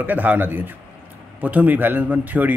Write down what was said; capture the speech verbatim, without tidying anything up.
ধারণা দিয়েছে। প্রথমেই valence bond theory.